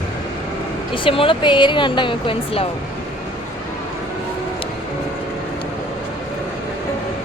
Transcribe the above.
ഇഷമോളെ പേര് കണ്ട നിങ്ങൾക്ക് മനസ്സിലാവും.